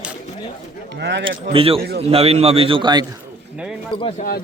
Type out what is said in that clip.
બીજું નવીનમાં બીજું કાંઈક? નવીનમાં બસ આ.